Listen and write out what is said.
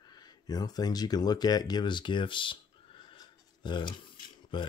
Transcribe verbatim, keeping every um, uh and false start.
You know, things you can look at, give as gifts. Uh, but.